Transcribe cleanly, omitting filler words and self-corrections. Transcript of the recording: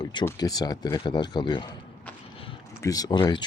Çok geç saatlere kadar kalıyor. Biz orayı